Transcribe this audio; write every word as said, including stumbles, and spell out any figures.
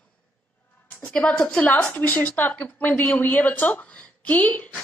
इसके बाद सबसे लास्ट विशेषता आपके बुक में दी हुई है बच्चों कि।